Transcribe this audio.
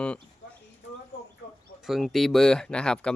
เพิ่งตีเบอร์นะครับกำ